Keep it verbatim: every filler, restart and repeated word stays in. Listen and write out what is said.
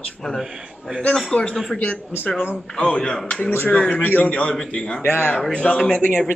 Hello. Then of course, don't forget Mister Ong. Oh yeah, Signature we're documenting P O. The everything, huh? Yeah, we're documenting everything.